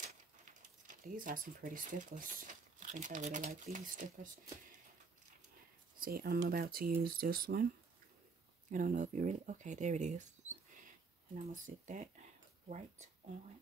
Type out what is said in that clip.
These are some pretty stickers. I think I really like these stickers. See, I'm about to use this one. I don't know if you really, okay, there it is. And I'm going to sit that right on.